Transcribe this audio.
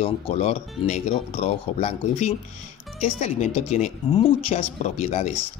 Color negro, rojo, blanco, en fin. Este alimento tiene muchas propiedades.